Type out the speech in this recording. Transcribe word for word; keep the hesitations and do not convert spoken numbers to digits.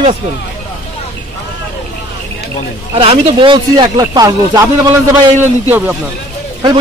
বেচবেন? আরে আমি তো বলছি এক লাখ পাঁচ বলছি, আপনি তো বলেন যে ভাই এই নিতে হবে আপনার। খালি।